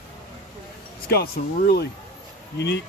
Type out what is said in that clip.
It's got some really unique